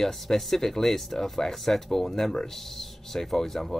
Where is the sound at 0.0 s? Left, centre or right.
Centre.